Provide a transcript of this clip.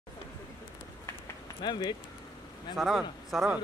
Ma'am wait. Sara ma'am, Sara ma'am.